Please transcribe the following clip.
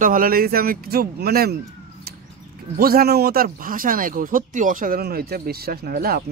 ভালো লেগেছে, আমি কিছু মানে বোঝানোর মতো আর ভাষা নাই, খুব সত্যি অসাধারণ হয়েছে। বিশ্বাস না হলে আপনি।